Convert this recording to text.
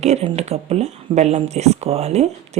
2 కప్పుల బెల్లం తీసుకోవాలి.